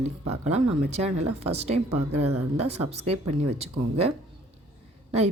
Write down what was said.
பார்க்கலாம். நம்ம சேனலை ஃபஸ்ட் டைம் பார்க்குறதா இருந்தால் சப்ஸ்கிரைப் பண்ணி வச்சுக்கோங்க. நான்.